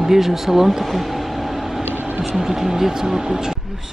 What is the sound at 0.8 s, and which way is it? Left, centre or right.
Vehicle, centre.